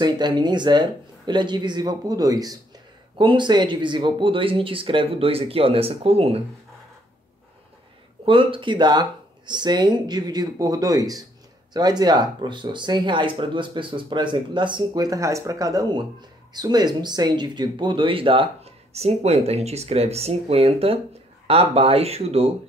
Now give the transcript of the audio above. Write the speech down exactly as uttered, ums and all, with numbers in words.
cem termina em zero, ele é divisível por dois. Como cem é divisível por dois, a gente escreve o dois aqui, ó, nessa coluna. Quanto que dá cem dividido por dois? Você vai dizer, ah, professor, cem reais para duas pessoas, por exemplo, dá cinquenta reais para cada uma. Isso mesmo, cem dividido por dois dá cinquenta. A gente escreve cinquenta abaixo do